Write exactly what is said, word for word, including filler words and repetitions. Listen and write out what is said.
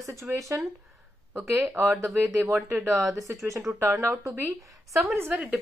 Situation, okay, or the way they wanted uh, the situation to turn out to be. Someone is very